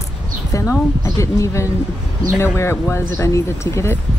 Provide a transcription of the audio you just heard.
Fennel. I didn't even know where it was that I needed to get it.